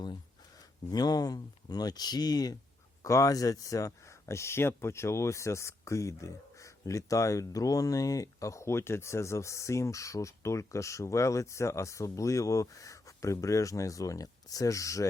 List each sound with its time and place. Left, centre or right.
0.9 s speech: left
3.0 s speech: left